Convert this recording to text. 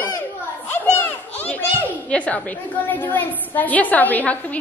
Yes, Aubrey. We're going to do it in special. Yes, Aubrey. How can we